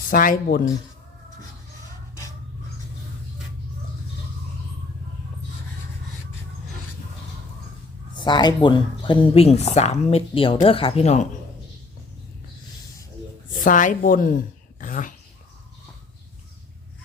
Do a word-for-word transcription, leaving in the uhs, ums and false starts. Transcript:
ซ้ายบน ซ้ายบนเพิ่นวิ่งสามเม็ดเดียวเด้อค่ะพี่น้อง ซ้ายบนอ่ะ